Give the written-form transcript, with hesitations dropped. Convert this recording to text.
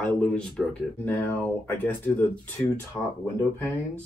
I literally just broke it. Now, I guess do the two top window panes.